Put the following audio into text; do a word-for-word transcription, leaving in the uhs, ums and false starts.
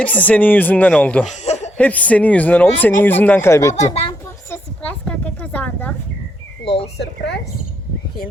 Hepsi senin yüzünden oldu. Hepsi senin yüzünden oldu. Senin yüzünden kaybettim. Baba, ben Pupsi Surprise kaka kazandım. LOL Surprise.